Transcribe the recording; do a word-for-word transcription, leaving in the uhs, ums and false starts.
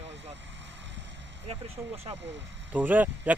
Його звати. Я прийшов, лоша було. То вже як.